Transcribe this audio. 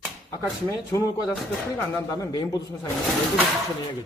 아까 침에 전원을 꽂았을 때 소리가 안 난다면 메인보드 손상입니다. 메인보드 교체를 해야겠죠.